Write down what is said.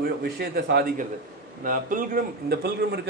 விஷயத்தை சாதிக்கிறது. நான் பில்கிரிம், இந்த பில்கிரிம் இருக்க.